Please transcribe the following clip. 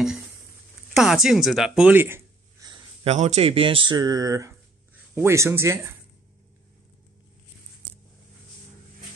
大镜子的玻璃，然后这边是卫生间。